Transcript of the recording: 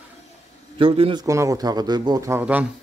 Gördüyünüz qonaq otağıdır. Bu otaqdan